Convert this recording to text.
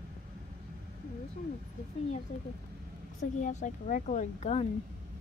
This one looks different. He has like a, looks like he has like a regular gun.